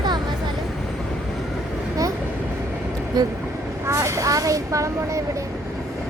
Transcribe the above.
അമ്മ സ്ഥലം? ആ റെയിൽ പാളം പോണ എവിടെ?